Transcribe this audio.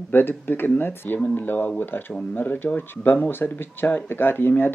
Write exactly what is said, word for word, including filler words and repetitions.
በድብቅነት የምንለዋወጣቸውን መረጃዎች በመውሰድ ብቻ ጥቃት የሚያደርስ።